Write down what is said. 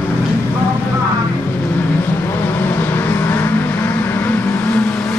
(no speech)